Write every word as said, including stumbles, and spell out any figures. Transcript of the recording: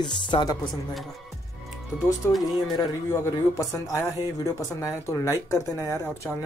ज़्यादा पसंद आएगा। तो दोस्तों यही है मेरा रिव्यू। अगर रिव्यू पसंद आया है, वीडियो पसंद आया है तो लाइक कर देना यार, और चैनल।